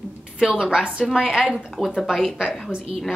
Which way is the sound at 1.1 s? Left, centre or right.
Centre.